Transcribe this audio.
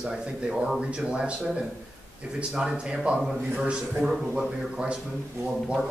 I think they are a regional asset, and if it's not in Tampa, I'm going to be very supportive of what Mayor Kriseman will embark